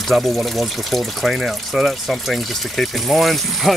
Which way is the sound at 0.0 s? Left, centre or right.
Centre.